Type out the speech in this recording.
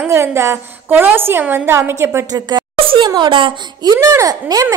அங்கே இந்த கொலோசியம் வந்து அமைக்கப்பட்டிருக்கு. கொலோசியமோட இன்னொன்று நேம்.